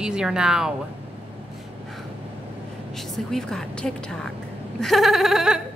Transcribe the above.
Easier now. She's like, we've got TikTok.